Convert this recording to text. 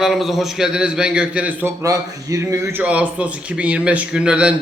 Kanalımıza hoş geldiniz. Ben Gökdeniz Toprak. 23 Ağustos 2025 günlerden.